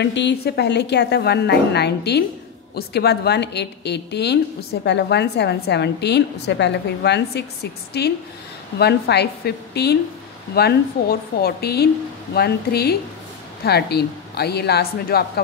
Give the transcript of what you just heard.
20 से पहले क्या आता है 1 9 19, उसके बाद 1 8 18, उससे पहले 1 7 17, उससे पहले फिर 1 6 16, 1 5 15, 1 4 14, 1 3 13 और ये लास्ट में जो आपका।